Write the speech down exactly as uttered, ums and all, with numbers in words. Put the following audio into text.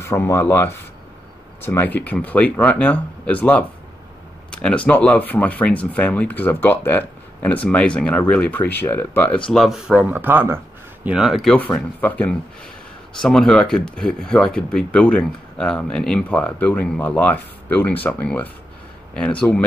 From my life to make it complete right now is love. And it's not love from my friends and family, because I've got that and it's amazing and I really appreciate it. But it's love from a partner, you know, a girlfriend, fucking someone who I could who, who I could be building um, an empire, building my life, building something with. And it's all